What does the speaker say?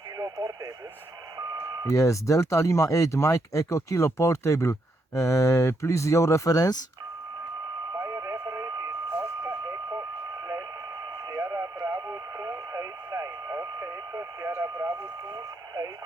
Kilo Portable. Yes, Delta Lima 8 Mike Echo Kilo Portable. Please your reference. My reference is Oscar Echo slash Sierra Bravo 289. Oscar Echo Sierra Bravo 2.